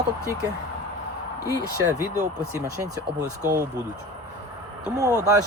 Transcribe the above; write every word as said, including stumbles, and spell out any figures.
Тільки. І ще відео по цій машинці обов'язково будуть. Тому далі.